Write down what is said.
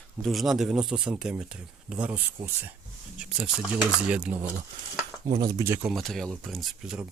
Довжина 90 см, два розкоси, щоб це все діло з'єднувало. Можна з будь-якого матеріалу, в принципі, зробити.